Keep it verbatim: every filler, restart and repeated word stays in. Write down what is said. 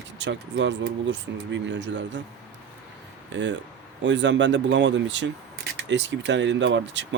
Çok zar zor bulursunuz bir milyonculardan. Ee, o yüzden ben de bulamadığım için eski bir tane elimde vardı, çıkma.